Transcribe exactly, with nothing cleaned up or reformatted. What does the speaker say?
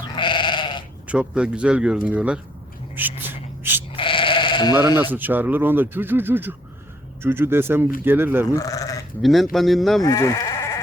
Çok da güzel görünüyorlar. Şşt, şşt. Bunlara nasıl çağrılır? Onu da cucu cucu. Cucu desem gelirler mi? Wie nennt man den Namen so?